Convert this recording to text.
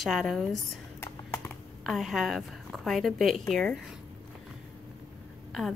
Shadows. I have quite a bit here.